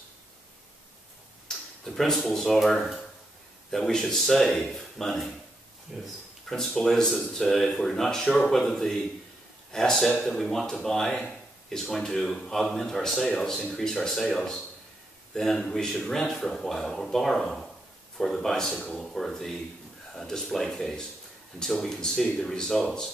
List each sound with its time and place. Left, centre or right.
1.5 s a sound: centre
1.9 s speech: centre
6.5 s speech: centre
13.6 s speech: centre
13.9 s a man's voice: centre